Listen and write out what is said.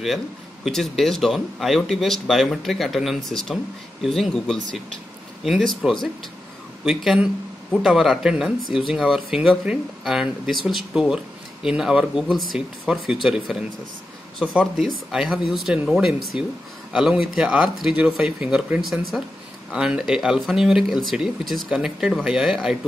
Which is based on IoT based biometric attendance system using Google Sheet. In this project, we can put our attendance using our fingerprint and this will store in our Google Sheet for future references. So for this, I have used a NodeMCU along with a R305 fingerprint sensor and a alphanumeric LCD which is connected via a I2C.